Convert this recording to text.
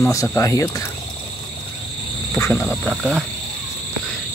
Nossa carreta, puxando ela pra cá.